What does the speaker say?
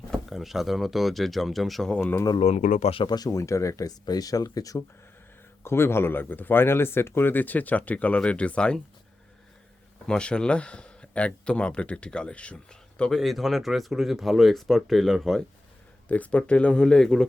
কারণ সাধারণত যে জমজম সহ অন্যান্য লোনগুলোর পাশাপাশি উইন্টারে একটা স্পেশাল কিছু খুবই ভালো লাগবে। তো ফাইনালি সেট করে দিচ্ছি চারটি কালারের ডিজাইন, মাশাআল্লাহ একদম আপডেট একটি কালেকশন। তবে এই ধরনের ড্রেসগুলো যদি ভালো এক্সপার্ট টেইলার হয়, তো এক্সপার্ট টেইলার হলে এগুলো।